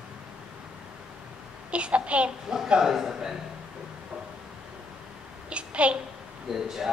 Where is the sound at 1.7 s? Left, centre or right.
Right.